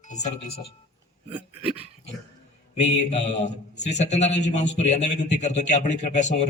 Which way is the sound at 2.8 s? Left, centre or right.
Left.